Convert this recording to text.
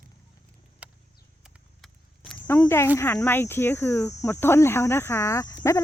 น้องแดงหันมาอีกทีก็คือหมดต้นแล้วนะคะไม่เป็น